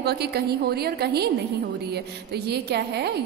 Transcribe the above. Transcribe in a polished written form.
कि कहीं हो रही है और कहीं नहीं हो रही है। तो ये क्या है?